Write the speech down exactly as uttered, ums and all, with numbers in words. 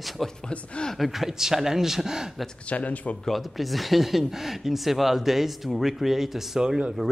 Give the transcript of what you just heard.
So it was a great challenge, that's a challenge for God, please, in, in several days to recreate a soil, a